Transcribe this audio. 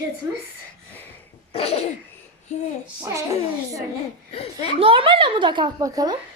Poşetimiz. Şey şöyle. Normal amuda kalk bakalım.